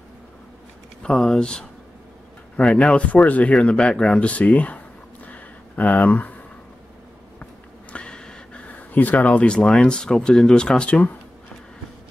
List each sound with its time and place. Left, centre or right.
1.0 s speech: centre
3.5 s speech: centre
5.2 s a sound: left
7.9 s speech: centre